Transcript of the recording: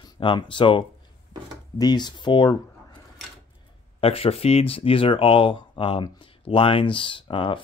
So these four extra feeds, these are all lines.